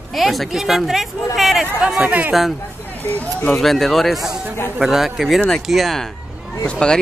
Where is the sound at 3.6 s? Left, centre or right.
Centre.